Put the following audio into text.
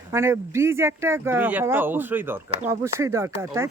মানে ব্রিজ একটা ব্রিজ একটা হওয়া খুব অবশ্যই দরকার। অবশ্যই দরকার, তাই।